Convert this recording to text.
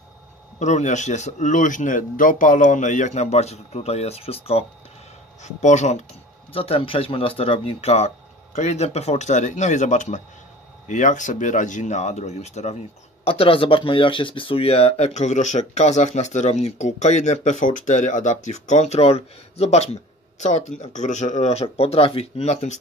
Również jest luźny, dopalony, jak najbardziej tutaj jest wszystko w porządku. Zatem przejdźmy do sterownika K1PV4, no i zobaczmy, jak sobie radzi na drugim sterowniku. A teraz zobaczmy, jak się spisuje Ekogroszek Kazach na sterowniku K1PV4 Adaptive Control. Zobaczmy, co ten ekogroszek potrafi na tym.